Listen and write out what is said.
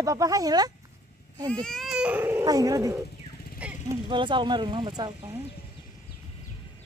Baba hai hila. Hai di. Hai hila di. Bola chal na rung ba chal tong.